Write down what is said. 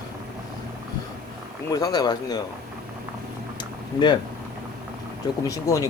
국물이 상당히 맛있네요. 근데 조금 싱거우니까.